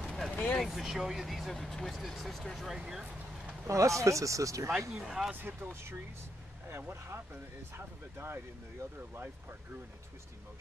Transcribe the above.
Got two things to show you. These are the Twisted Sisters right here. Oh, that's Twisted Sister. Lightning has hit those trees, and what happened is half of it died, and the other live part grew in a twisting motion.